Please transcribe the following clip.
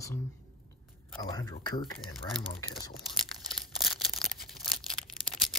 Alejandro Kirk, and Ryan Mountcastle.